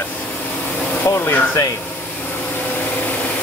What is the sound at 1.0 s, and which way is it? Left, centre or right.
Speech, left.